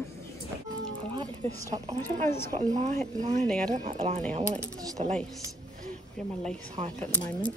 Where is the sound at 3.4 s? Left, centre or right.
Centre.